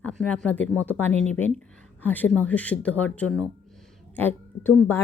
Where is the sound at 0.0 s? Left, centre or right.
Centre.